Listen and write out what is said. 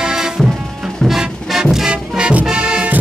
(no speech)